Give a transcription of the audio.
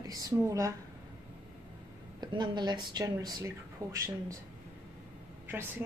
Smaller, but nonetheless generously proportioned dressing.